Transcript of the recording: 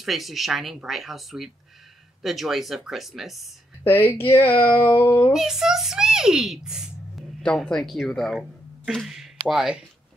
Face is shining bright. How sweet the joys of Christmas. Thank you. He's so sweet. Don't thank you, though. Why?